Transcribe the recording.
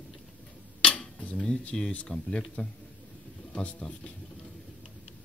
Заменить ее из комплекта поставки.